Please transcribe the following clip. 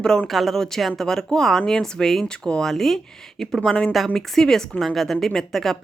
Brown colour వచ్చేంత వరకు onions వేయించుకోవాలి. ఇప్పుడు మనం ఇందాక మిక్సీ వేసుకున్నాం కదండి, మెత్తగా.